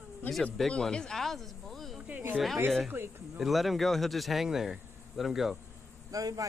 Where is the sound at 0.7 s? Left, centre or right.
Centre.